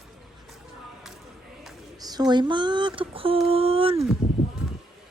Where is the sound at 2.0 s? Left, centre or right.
Centre.